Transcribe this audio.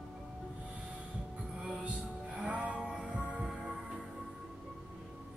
'Cause the power.